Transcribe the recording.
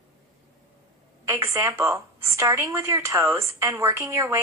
Example, starting with your toes and working your way